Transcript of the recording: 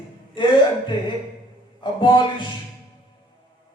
ఏ అంటే అబాలిష్.